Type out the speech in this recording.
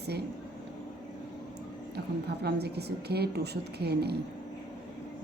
এখন ভাবলাম যে কিছু খেয়ে একটু ওষুধ খেয়ে নেই।